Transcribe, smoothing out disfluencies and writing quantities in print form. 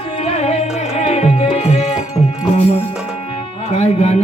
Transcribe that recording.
रहने दे. मामा, काय गाणं.